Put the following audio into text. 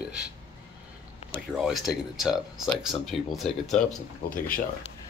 Dish. Like you're always taking a tub. It's like some people take a tub, some people take a shower.